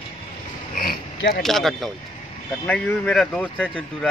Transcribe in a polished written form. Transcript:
क्या घटना हुई? घटना ये हुई, मेरा दोस्त है चिंटू।